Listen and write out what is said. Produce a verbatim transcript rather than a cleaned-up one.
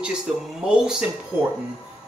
Which is the most important.